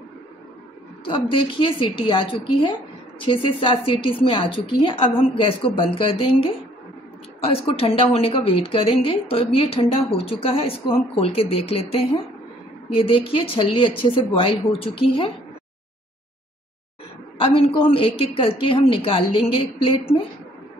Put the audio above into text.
तो अब देखिए सीटी आ चुकी है, 6 से 7 सीटी इसमें आ चुकी है। अब हम गैस को बंद कर देंगे और इसको ठंडा होने का वेट करेंगे। तो अब ये ठंडा हो चुका है, इसको हम खोल के देख लेते हैं। ये देखिए छल्ली अच्छे से बॉयल हो चुकी है। अब इनको हम एक एक करके हम निकाल लेंगे एक प्लेट में।